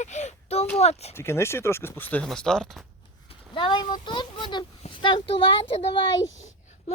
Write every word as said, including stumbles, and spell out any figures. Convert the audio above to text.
То вот. Тільки нижче трошки спусти на старт. Давай вот тут будемо стартувати, давай.